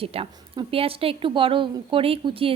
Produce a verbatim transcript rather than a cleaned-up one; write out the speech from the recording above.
এটা পেঁয়াজটা একটু বড় করেই কুচিয়ে।